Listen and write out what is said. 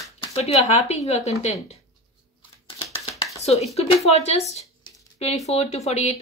But you are happy, you are content. So it could be for just 24 to 48